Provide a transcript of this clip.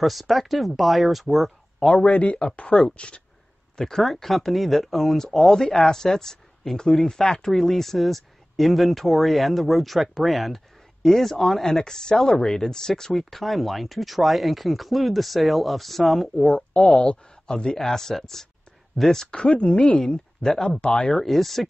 Prospective buyers were already approached. The current company that owns all the assets, including factory leases, inventory, and the Roadtrek brand, is on an accelerated 6-week timeline to try and conclude the sale of some or all of the assets. This could mean that a buyer is